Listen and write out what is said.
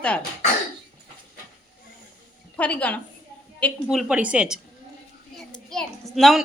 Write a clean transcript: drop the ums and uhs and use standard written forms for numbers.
ફરી ગણો, એક ભૂલ પડી સેજ. નવ.